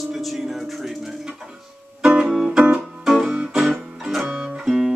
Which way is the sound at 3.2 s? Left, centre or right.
Centre.